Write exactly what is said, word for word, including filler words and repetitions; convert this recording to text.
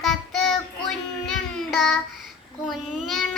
അകത്ത് കുഞ്ഞുണ്ടോ? കുഞ്ഞിന്.